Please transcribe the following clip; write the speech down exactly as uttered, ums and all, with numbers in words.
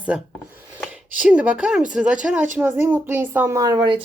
Şimdi bakar mısınız? Açar açmaz ne mutlu insanlar var.